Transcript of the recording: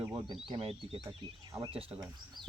বলবেন ক্যামেরার দিকে তাকিয়ে, আবার চেষ্টা করেন।